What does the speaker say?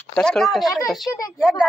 Touch करो, touch touch.